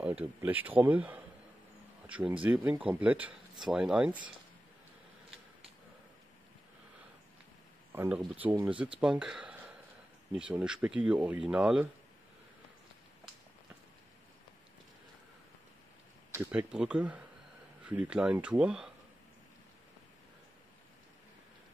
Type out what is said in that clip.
Alte Blechtrommel, hat schön Sebring, komplett, 2 in 1. Andere bezogene Sitzbank, nicht so eine speckige Originale. Gepäckbrücke für die kleinen Tour.